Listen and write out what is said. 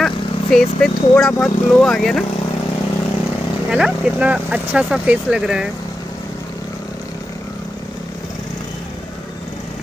Face पे थोड़ा बहुत ग्लो आ गया ना, है ना, कितना अच्छा सा फेस लग रहा है।